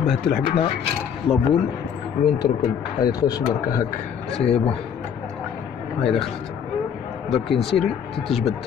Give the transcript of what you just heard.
باه تلحقنا la boule وين تركب. هاي تخش بركة هك، c'est bon، هاي دخلت. درك كي نسيري تتجبد.